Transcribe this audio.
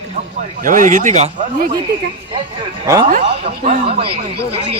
हे बघ, हे घेते का? हे घेते का? हा.